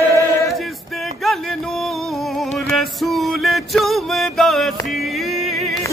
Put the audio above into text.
जिस दे गल नूं रसूल चूमदा सी।